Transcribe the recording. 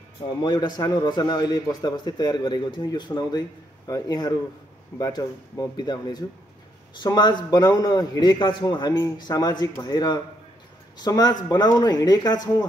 म एउटा सानो रचना अहिले बस्दा बस्दै तयार गरेको थिएँ, यो सुनाउँदै यहाँहरूबाट म बिदा हुनेछु। समाज बनाउन हिँडेका छौँ हामी सामाजिक भएर, समाज बनाउन हिँडेका छौँ।